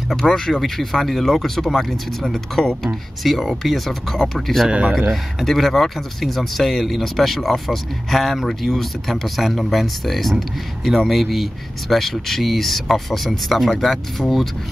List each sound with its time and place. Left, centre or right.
0.1 s speech: centre
4.6 s a man's voice: right
5.1 s speech: centre